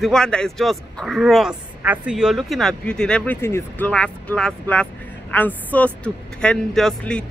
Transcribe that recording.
The one that is just gross. I see you're looking at building, everything is glass, glass, glass, and so stupendously